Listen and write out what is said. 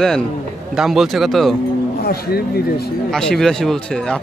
দাম বলছে কত? 80 82। 80 82 বলছে।